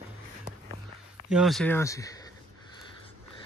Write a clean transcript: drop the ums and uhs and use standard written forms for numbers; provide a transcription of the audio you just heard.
यहाँ से, यहाँ से।